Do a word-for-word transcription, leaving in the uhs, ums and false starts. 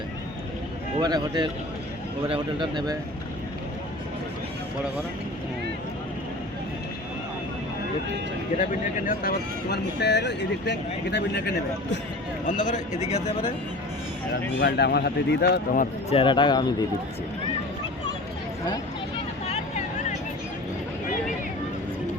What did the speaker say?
ওবেরা hotel, ওবেরা হোটেলটা নেবে, বড় করো। গেট অফ ইন্ডিয়াকে নেবে, তারপর তোমার মুখটা এদিকটা গেট অফ ইন্ডিয়াকে নেবে, বন্ধ করে এদিকে আছে এবারে। এবার মোবাইলটা আমার হাতে দিয়ে দাও, তোমার চেহারাটা আমি দিয়ে দিচ্ছি। হ্যাঁ।